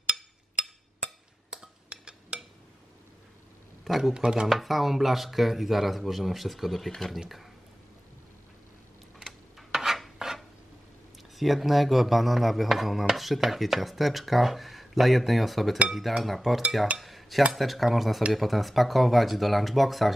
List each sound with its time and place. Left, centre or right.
0.0 s a sound: right
3.8 s a man's voice: centre
4.1 s speech: right
4.5 s speech: centre
9.2 s a sound: centre
11.3 s speech: centre
17.0 s cutlery: centre
17.5 s speech: centre